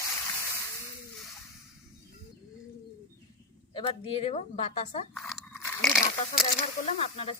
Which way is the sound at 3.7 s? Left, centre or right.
Centre.